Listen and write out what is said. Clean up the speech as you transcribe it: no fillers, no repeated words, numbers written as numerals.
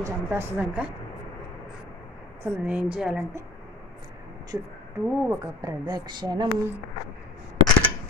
చంపేస్తుంది ఇంకా. సో నేను ఏం చేయాలంటే చుట్టూ ఒక ప్రదక్షిణం.